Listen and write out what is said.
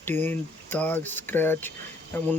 Dent, দাগ, scratch এমন।